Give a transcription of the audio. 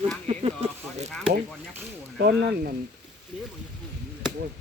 ทางเองดอกเขาจะทางไปบ่อนยาคู่หั่นนะ ตอนนั้นนั่น โอ้ย